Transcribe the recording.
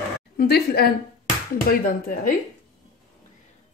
نضيف الآن البيضة نتاعي.